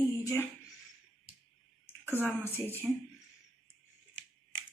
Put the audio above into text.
İyice kızarması için.